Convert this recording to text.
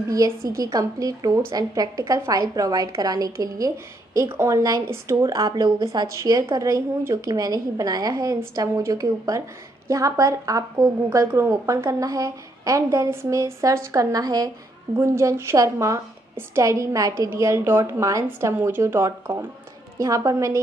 BSc की complete notes and practical file provide कराने के लिए एक ऑनलाइन स्टोर आप लोगों के साथ शेयर कर रही हूँ, जो कि मैंने ही बनाया है इंस्टामोजो के ऊपर। यहाँ पर आपको Google Chrome open करना है एंड then इसमें सर्च करना है Gunjan Sharma study material.myinstamojo.com। यहाँ पर मैंने